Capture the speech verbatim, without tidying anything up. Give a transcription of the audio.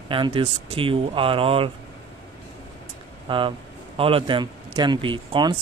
And this Q are all, uh, all of them can be constant.